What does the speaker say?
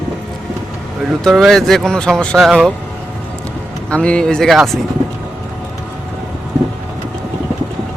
ওই লুতর ভাই যে কোনো সমস্যা হোক, আমি ওই জায়গায় আছি।